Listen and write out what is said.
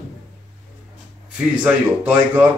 في زيه tiger.